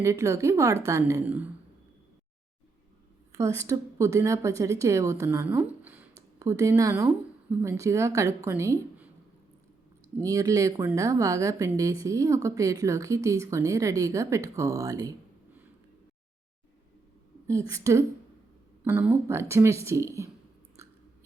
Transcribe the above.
రెండిట్లోకి వాడతాను నేను. ఫస్ట్ పుదీనా పచ్చడి చేయబోతున్నాను. పుదీనాను మంచిగా కడుక్కొని నీరు లేకుండా బాగా పిండేసి ఒక ప్లేట్లోకి తీసుకొని రెడీగా పెట్టుకోవాలి. నెక్స్ట్ మనము పచ్చిమిర్చి.